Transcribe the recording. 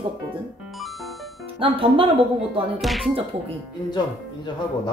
찍었거든. 난 밥 말아 먹은 것도 아니고 그냥 진짜 포기. 인정하고.